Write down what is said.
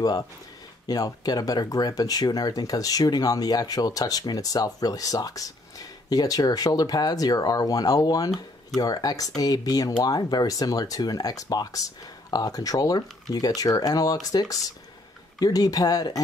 You know, get a better grip and shoot and everything, because shooting on the actual touchscreen itself really sucks. You get your shoulder pads, your R1, L1, your X, A, B, and Y, very similar to an Xbox controller. You get your analog sticks, your D-pad,